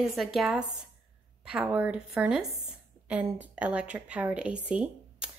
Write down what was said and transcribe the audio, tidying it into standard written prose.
Is a gas-powered furnace and electric-powered AC.